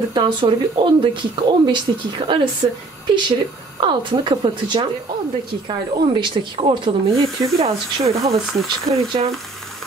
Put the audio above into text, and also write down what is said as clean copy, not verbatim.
Sonra bir 10 dakika 15 dakika arası pişirip altını kapatacağım. 10 dakika ile 15 dakika ortalama yetiyor. Birazcık şöyle havasını çıkaracağım.